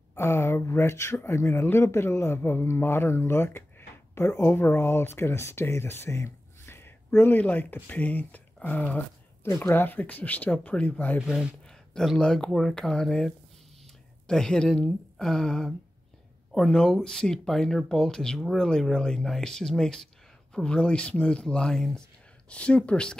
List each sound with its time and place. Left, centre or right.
0.1 s a man's voice: left
7.3 s speech: left
12.2 s a woman's voice: centre
20.5 s speech: left
21.7 s speech: centre
22.5 s speech: left